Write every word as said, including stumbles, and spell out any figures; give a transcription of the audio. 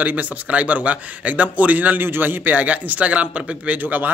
करीब में सब्सक्राइबर होगा, एकदम ओरिजिनल न्यूज वहीं पे आएगा। इंस्टाग्राम पर पेज होगा, वहाँ।